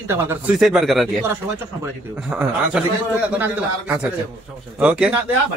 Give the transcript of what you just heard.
Suicide burger আর কি। সবাই চশমা পরে যেতে হবে। আচ্ছা ঠিক আছে, আচ্ছা আচ্ছা, ওকে।